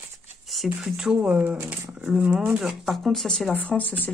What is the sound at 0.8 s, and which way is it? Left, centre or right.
Speech, centre.